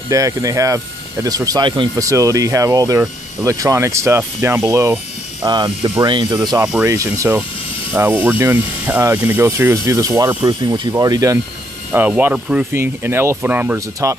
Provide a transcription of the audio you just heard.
Deck, and they have at this recycling facility have all their electronic stuff down below, the brains of this operation. So what we're doing, going to go through is do this waterproofing, which you've already done. Waterproofing and elephant armor is the top.